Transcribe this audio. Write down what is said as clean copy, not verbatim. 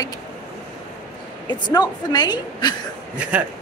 It's not for me.